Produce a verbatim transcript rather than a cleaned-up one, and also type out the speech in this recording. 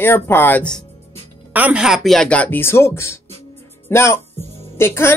AirPods, I'm happy I got these hooks. Now, they kind